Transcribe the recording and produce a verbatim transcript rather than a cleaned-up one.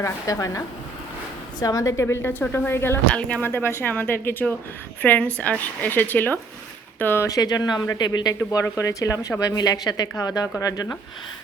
রাখতে হয় না। সো আমাদের টেবিলটা ছোট হয়ে গেল। কালকে আমাদের বাসায় আমাদের কিছু ফ্রেন্ডস আস এসেছিলো, তো সেজন্য আমরা টেবিলটা একটু বড় করেছিলাম সবাই মিলে একসাথে খাওয়া দাওয়া করার জন্য।